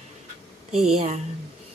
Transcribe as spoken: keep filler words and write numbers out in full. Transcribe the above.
Thì à,